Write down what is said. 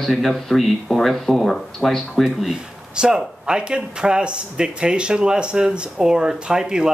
F3 or F4 twice quickly. So I can press dictation lessons or typing.